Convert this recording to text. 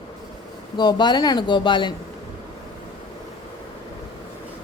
ഗോപാലനാണ്, Gopalan.